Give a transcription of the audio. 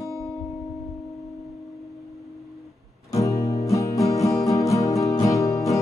(no speech)